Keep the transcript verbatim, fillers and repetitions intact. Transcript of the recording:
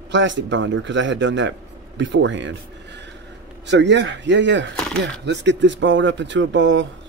PlasticBonder because I had done that beforehand. So yeah, yeah, yeah, yeah. Let's get this balled up into a ball.